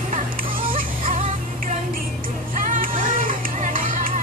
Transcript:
Hanggang dito lang.